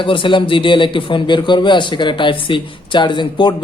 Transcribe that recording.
করছিলাম জিডিএল একটি ফোন বের করবে আর সেখানে type C charging port.